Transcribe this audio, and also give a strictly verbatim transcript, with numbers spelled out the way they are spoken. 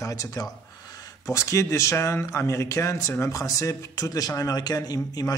et cetera. Pour ce qui est des chaînes américaines, c'est le même principe. Toutes les chaînes américaines,